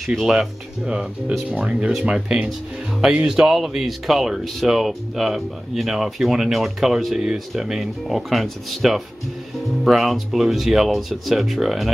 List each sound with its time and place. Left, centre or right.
0.0 s speech: centre
0.8 s speech: centre